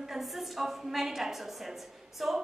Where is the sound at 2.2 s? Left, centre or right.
Centre.